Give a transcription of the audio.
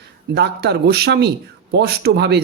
Doctor Goswami স্পষ্টভাবে।